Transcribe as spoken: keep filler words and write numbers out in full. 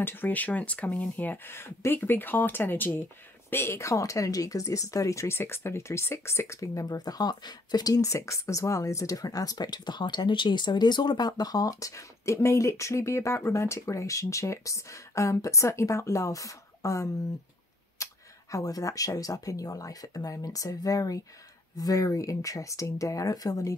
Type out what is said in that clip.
Of reassurance coming in here. Big, big heart energy. Big heart energy, because this is thirty-three six, thirty-three six, six being number of the heart, fifteen six as well is a different aspect of the heart energy. So it is all about the heart. It may literally be about romantic relationships, um, but certainly about love, um, however that shows up in your life at the moment. So very, very interesting day. I don't feel the need